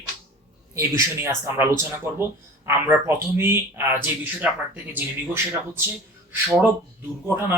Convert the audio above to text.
এই বিষয় নিয়ে আজকে আমরা আলোচনা করব। আমরা প্রথমেই যে বিষয়টা আপনার থেকে জেনে নিব সেটা হচ্ছে সড়ক দুর্ঘটনা।